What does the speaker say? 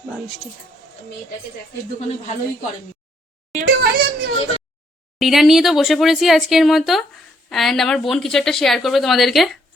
বালুষ্টিকা। Dinner নিয়ে তো বসে পড়েছি আজকের মতো। অ্যান্ড আমার বোন কিছু একটা শেয়ার করবে তোমাদেরকে।